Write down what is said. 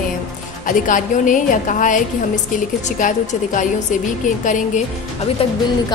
हैं। अधिकारियों ने यह कहा है कि हम इसकी लिखित शिकायत उच्च अधिकारियों से भी करेंगे। अभी तक बिल।